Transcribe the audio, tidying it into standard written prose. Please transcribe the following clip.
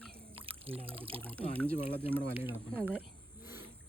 രണ്ടാളെ കിട്ടി. മൊത്തം 5 വള്ളത്തിൽ നമ്മുടെ വലയിൽ കിടപ്പുണ്ട്. അതെ.